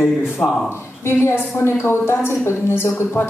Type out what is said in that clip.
May be found. Biblia spune: căutați-L pe Dumnezeu cât poate.